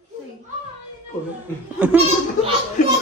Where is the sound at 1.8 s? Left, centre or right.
Centre.